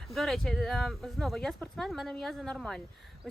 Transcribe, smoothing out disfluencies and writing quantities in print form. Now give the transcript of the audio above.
До речі, знову, я спортсмен, в мене м'язи нормальні.